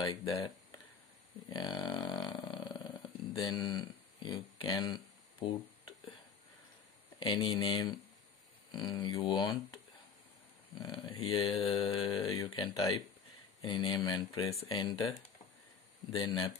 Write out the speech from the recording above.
Like that. Then you can put any name you want. Here you can type any name and press enter. Then